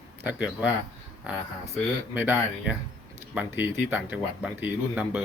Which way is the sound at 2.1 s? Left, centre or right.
Centre.